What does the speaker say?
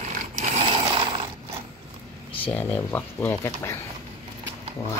Xe leo vật nha các bạn. Wow.